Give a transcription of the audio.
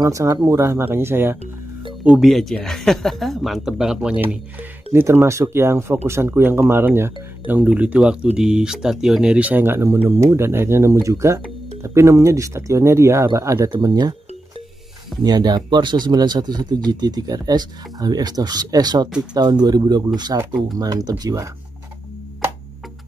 Sangat-sangat murah, makanya saya ubi aja. Mantep banget pokoknya ini. Ini termasuk yang fokusanku yang kemarin ya. Yang dulu itu waktu di Stationery saya nggak nemu-nemu dan akhirnya nemu juga. Tapi nemunya di Stationery ya, ada temennya. Ini ada Porsche 911 GT3 RS HW Exotic tahun 2021, mantep jiwa.